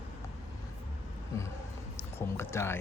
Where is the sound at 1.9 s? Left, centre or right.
Centre.